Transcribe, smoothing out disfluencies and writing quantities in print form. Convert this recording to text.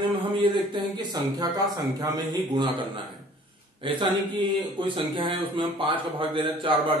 हम ये देखते हैं कि संख्या का संख्या में ही गुणा करना है। ऐसा नहीं कि कोई संख्या है उसमें हम 5 का भाग दे रहे हैं, 4 बार।